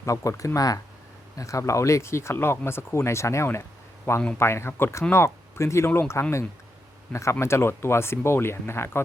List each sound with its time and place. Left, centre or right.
0.3 s speech: left